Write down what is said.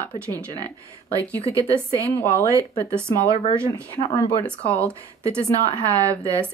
Put change in it. Like, you could get the same wallet, but the smaller version, I cannot remember what it's called, that does not have this.